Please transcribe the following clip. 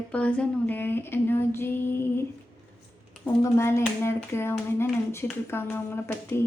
பர்சனுடைய energy உங்கள் மேலே என்ன இருக்குது, அவங்க என்ன நினச்சிட்டு இருக்காங்க உங்களை பற்றி.